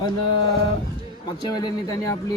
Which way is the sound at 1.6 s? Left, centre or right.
Centre.